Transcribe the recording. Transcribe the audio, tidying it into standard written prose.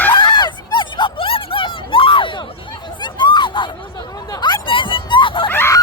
10번 2번 뭐 하는 거야? 10번! 10번! 안 돼, 10번!